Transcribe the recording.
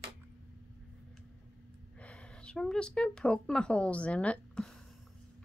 So I'm just going to poke my holes in it.